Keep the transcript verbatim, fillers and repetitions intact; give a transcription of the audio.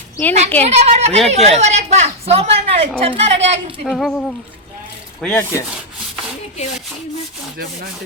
ಏನಕ್ಕೆ? ಕೊಯ್ಯಕ್ಕೆ. ಏಳುವರೆಗೆ ಬಾ, ಸೋಮವಾರ ನಾಳೆ ಚೆನ್ನಾಗಿ ರೆಡಿ ಆಗಿರ್ತೀನಿ. ಕೊಯ್ಯಕ್ಕೆ.